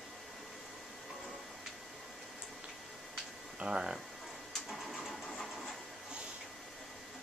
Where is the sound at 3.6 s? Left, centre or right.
Centre.